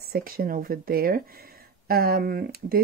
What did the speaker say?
Section over there.